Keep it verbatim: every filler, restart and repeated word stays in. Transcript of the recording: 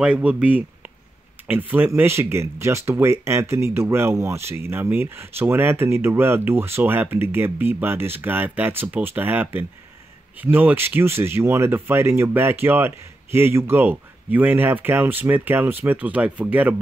Fight will be in Flint, Michigan, just the way Anthony Dirrell wants it, you know what I mean? So when Anthony Dirrell do so happen to get beat by this guy, if that's supposed to happen, no excuses. You wanted to fight in your backyard, here you go. You ain't have Callum Smith. Callum Smith was like, forget about